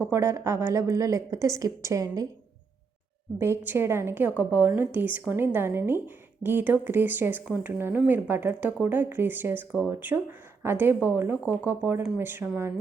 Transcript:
Powder అవైలబుల్లో లేకపోతే skip చేయండి. బేక్ చేయడానికి ఒక బౌల్ను తీసుకొని దానిని గీతో గ్రీస్ చేసుకుంటున్నాను. మీరు బటర్తో కూడా గ్రీస్ చేసుకోవచ్చు. అదే బౌల్లో కోకో పౌడర్ మిశ్రమాన్ని.